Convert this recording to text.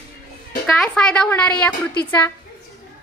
काय फायदा होणार आहे या कृतीचा?